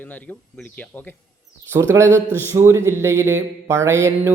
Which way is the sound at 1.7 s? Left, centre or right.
Right.